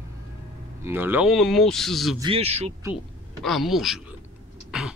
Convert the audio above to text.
Наляво не мога да се завие, защото... А, може бе.